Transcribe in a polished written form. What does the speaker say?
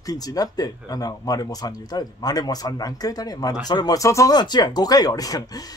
ピンチになって、丸茂さんに打たれて、丸茂さんなんか打たれ。まあでもそれも、その違う、5回が悪いから。